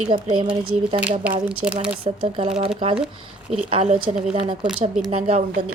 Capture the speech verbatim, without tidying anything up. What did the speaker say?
ఇక ప్రేమని జీవితంగా భావించే మనస్తత్వం కలవారు కాదు. వీరి ఆలోచన విధానం కొంచెం భిన్నంగా ఉంటుంది.